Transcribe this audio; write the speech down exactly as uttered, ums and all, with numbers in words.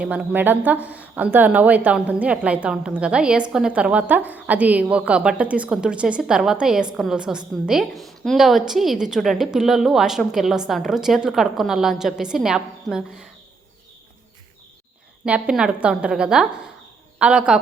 మనకు మెడంతా అంతా నవ్వు అవుతూ ఉంటుంది, అట్లా అవుతూ ఉంటుంది కదా. వేసుకునే తర్వాత అది ఒక బట్ట తీసుకొని తుడిచేసి తర్వాత వేసుకోవాల్సి వస్తుంది. ఇంకా వచ్చి ఇది చూడండి, పిల్లలు వాష్రూమ్కి వెళ్ళొస్తూ ఉంటారు, చేతులు కడుక్కొనాలా అని చెప్పేసి నాప్ నాప్కిన్ అడుగుతూ ఉంటారు కదా. అలా కాకుండా.